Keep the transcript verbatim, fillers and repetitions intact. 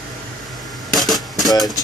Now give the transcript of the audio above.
But